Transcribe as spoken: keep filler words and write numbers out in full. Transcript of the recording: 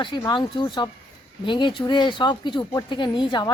সেই ভাঙচুর সব ভেঙে চুরে সব কিছু উপর থেকে নিচ আবার।